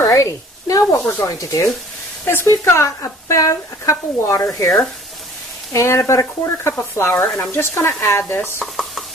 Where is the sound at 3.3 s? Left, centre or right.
Left.